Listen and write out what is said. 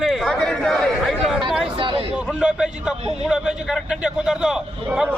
రెండో పేజీ తప్పు, మూడో పేజీ కరెక్ట్ అంటే కుదరదు.